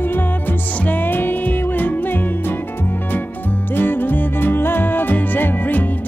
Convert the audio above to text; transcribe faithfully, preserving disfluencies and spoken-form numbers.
Love to stay with me, to live and love is every.